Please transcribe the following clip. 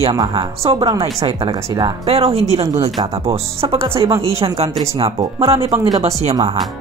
Yamaha, sobrang na-excite talaga sila. Pero hindi lang doon nagtatapos, sapagkat sa ibang Asian countries nga po, marami pang nilabas si Yamaha.